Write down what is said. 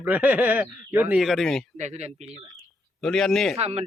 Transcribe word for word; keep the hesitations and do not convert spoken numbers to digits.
เลย ยุดนี่ก็ได้มี ได้ทุเรียนปีนี้ป่ะ ทุเรียนนี่ ถ้ามัน